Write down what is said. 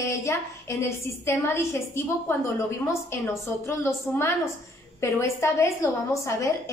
Ella en el sistema digestivo cuando lo vimos en nosotros los humanos, pero esta vez lo vamos a ver.